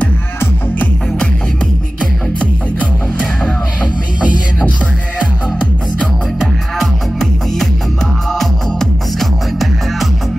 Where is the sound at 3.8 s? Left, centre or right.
Right.